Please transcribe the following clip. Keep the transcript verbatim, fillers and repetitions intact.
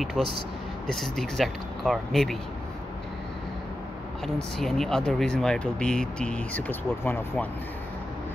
It was, this is the exact car, maybe. I don't see any other reason why it will be the Supersport one of one.